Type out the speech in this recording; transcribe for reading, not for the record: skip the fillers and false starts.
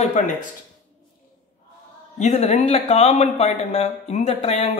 இப்போ நெக்ஸ்ட் இதில் ரெண்டில் காமன் பாயிண்ட் என்ன? இந்த ட்ரையாங்கிள்.